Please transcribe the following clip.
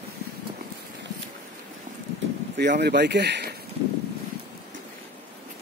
तो यहाँ मेरी बाइक है।